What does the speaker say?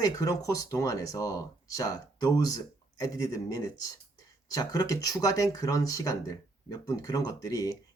그런 코스 동안에서 자, those added minutes, 자, 그렇게 추가된 그런 시간들, 몇 분 그런 것들이.